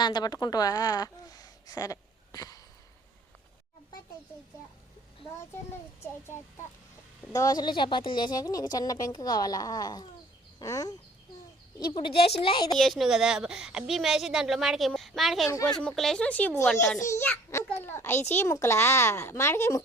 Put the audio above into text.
అంత పట్టుకుంటావా? సరే. దోశలు చపాతీలు చేసాక నీకు చిన్న పెంకు కావాలా? ఆ? ఇప్పుడు చేసినలా ఇది చేసినావు కదా, బియ్యం వేసి దాంట్లో మామిడికాయ కోసి ముక్కలు వేసిన సీబు అంటాను. అవి చీ ముక్కలా? మామిడికాయ ముక్కలు.